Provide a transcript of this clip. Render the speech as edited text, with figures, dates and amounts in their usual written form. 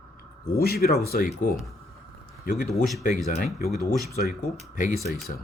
50이라고 써 있고 여기도 50, 100이잖아요. 여기도 50 써 있고 100이 써 있어.